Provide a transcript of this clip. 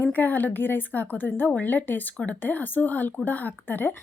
ತೆಂಗಿನಕಾಯಿ ಹಾಲು ಗೀ ರೈಸ್ಗೆ ಹಾಕೋದ್ರಿಂದ ಒಳ್ಳೆ ಟೇಸ್ಟ್ ಕೊಡುತ್ತೆ. ಹಸು ಹಾಲು ಕೂಡ ಹಾಕ್ತಾರೆ.